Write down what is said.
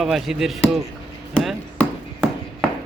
প্রবাসীদের সুখ, হ্যাঁ।